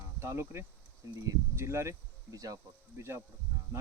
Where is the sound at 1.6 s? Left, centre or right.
Right.